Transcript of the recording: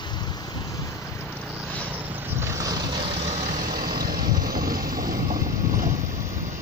(no speech)